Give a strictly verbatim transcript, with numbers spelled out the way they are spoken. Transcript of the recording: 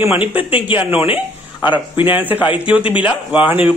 අනිත් පැත්තෙන් කියන්න ඕනේ අර ෆිනෑන්ස් එක අයිතියව තිබිලා වාහනේ.